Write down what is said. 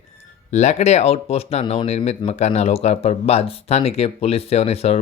લાકડિયા આઉટપોસ્ટના નવનિર્મિત મકાનના લોકાર્પણ બાદ સ્થાનિકે પોલીસ સેવાની સરળ.